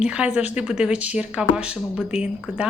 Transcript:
Нехай завжди буде вечірка в вашому будинку. Да?